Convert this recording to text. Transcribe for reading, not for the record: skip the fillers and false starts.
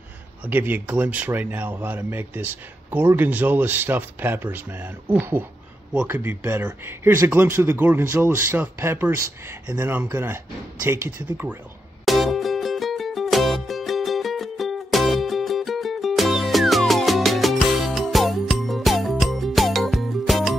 I'll give you a glimpse right now of how to make this Gorgonzola stuffed peppers, man. Ooh, what could be better? Here's a glimpse of the Gorgonzola stuffed peppers, and then I'm gonna take you to the grill.